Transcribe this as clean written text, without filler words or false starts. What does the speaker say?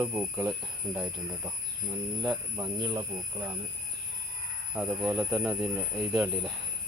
പൂക്കൾ ഉണ്ടായിട്ടുണ്ട് കേട്ടോ. നല്ല ഭംഗിയുള്ള പൂക്കളാണ്. അതുപോലെ തന്നെ അതിന് ഇത് കണ്ടില്ലേ,